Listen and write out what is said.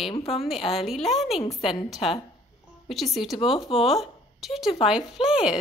From the Early Learning Centre, which is suitable for 2 to 5 players.